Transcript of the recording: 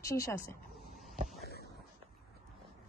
5-6.